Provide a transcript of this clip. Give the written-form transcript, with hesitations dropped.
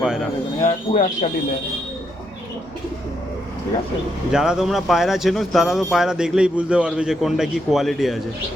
পায়রা। হ্যাঁ, পুরো এক কাটিলে, ঠিক আছে। যারা তোমরা পায়রা চেনো তারা তো পায়রা দেখলেই বুঝতে পারবে যে কোনটা কি কোয়ালিটি আছে।